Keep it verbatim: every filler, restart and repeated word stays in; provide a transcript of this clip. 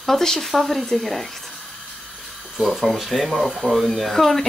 Wat is je favoriete gerecht? Voor, van mijn schema of gewoon... Uh... Gewoon.